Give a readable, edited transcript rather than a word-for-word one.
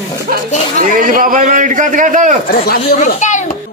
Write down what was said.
ఏంది బాబాయ్ మన ఇంటికి కడతాడు? అరే క్లాస్.